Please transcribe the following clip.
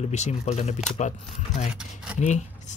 Lebih simpel dan lebih cepat. Nah, ini.